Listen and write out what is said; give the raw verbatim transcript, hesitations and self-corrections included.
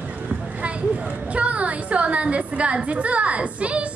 はい、今日の衣装なんですが、実は新衣